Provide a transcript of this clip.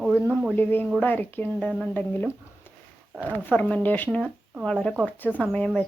ഉഴുന്നും ഉലുവയും കൂടെ അരയ്ക്കുന്നുണ്ടെന്നുണ്ടെങ്കിലും ഫെർമെൻറ്റേഷന് വളരെ കുറച്ച് സമയം.